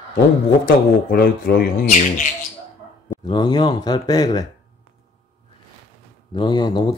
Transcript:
너무 무겁다고 고라니 두렁이 형이. 누렁이 형 살 빼 그래. 누렁이 형 너무.